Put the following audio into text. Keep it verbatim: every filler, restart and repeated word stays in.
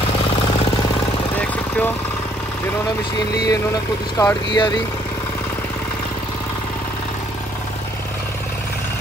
देख सकते हो जिन्होंने मशीन ली है इन्होंने खुद स्टार्ट किया अभी।